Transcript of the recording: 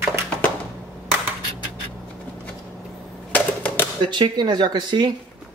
The chicken, as you all can see,